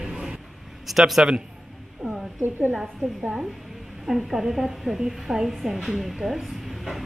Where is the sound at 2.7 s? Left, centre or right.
Centre.